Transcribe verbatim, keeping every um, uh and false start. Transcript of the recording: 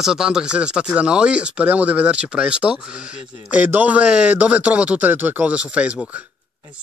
Tanto che siete stati da noi, speriamo di vederci presto. È stato un piacere. E dove, dove trovo tutte le tue cose su Facebook?